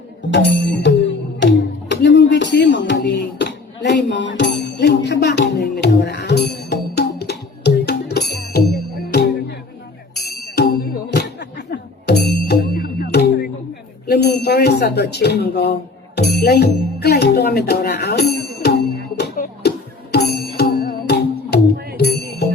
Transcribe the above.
လမုန်ပေချေမင်ကလေး လိုက်မောင် လိုက်ထဘနိုင်မတော်ရအောင်။ လမုန်ပရိသတ်တော့ချေမင်ကော လိုက်ကလိုက်တော့မတော်ရအောင်။